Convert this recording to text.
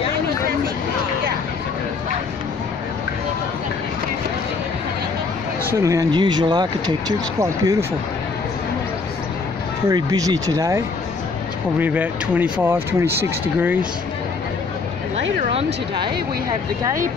Certainly unusual architecture, it's quite beautiful. Very busy today. It's probably about 25, 26 degrees. Later on today we have the gay